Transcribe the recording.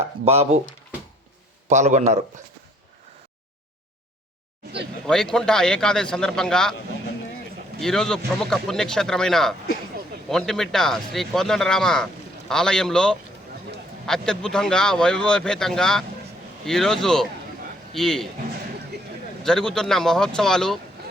బాబు పాల్గొన్నారు. వైకుంఠ ఏకాదశి సందర్భంగా ఈరోజు ప్రముఖ పుణ్యక్షేత్రమైన ఒంటిమిట్ట శ్రీ కోదండరామ ఆలయంలో అత్యద్భుతంగా వైభవోపేతంగా ఈరోజు ఈ జరుగుతున్న మహోత్సవాలు.